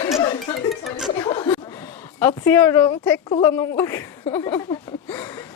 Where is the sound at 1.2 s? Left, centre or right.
Centre.